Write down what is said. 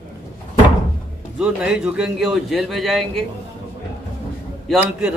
जो नहीं झुकेंगे वो जेल में जाएंगे या उनकी।